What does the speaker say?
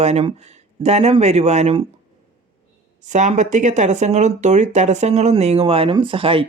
ധനം വരുവാനും സാമ്പത്തിക തടസ്സങ്ങളും തൊഴിൽ തടസ്സങ്ങളും നീങ്ങുവാനും സഹായിക്കും.